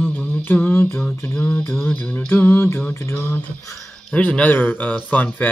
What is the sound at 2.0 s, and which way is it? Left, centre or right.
Speech, left.